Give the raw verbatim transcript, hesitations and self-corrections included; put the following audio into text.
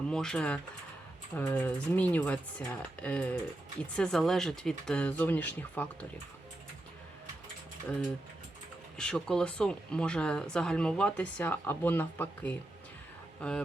Може е, змінюватися, е, і це залежить від е, зовнішніх факторів. Е, Що колесо може загальмуватися або навпаки. Е,